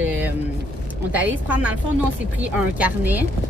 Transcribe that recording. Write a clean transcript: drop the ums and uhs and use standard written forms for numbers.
On est allé se prendre, dans le fond, nous, on s'est pris un carnet.